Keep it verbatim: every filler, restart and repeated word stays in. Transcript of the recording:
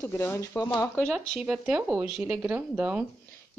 Grande, foi o maior que eu já tive até hoje. Ele é grandão.